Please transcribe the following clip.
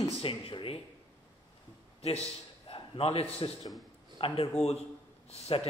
Century, this knowledge system undergoes certain